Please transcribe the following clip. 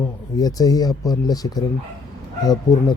याचंही आपण लसीकरण पूर्ण.